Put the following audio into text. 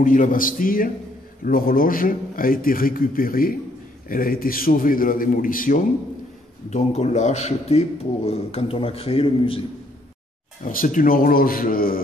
La Bastille, l'horloge a été récupérée, elle a été sauvée de la démolition, donc on l'a achetée quand on a créé le musée. Alors c'est une horloge.